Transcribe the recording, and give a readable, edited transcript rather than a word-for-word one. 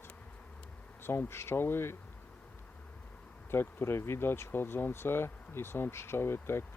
Są pszczoły, te, które widać chodzące, i są pszczoły te,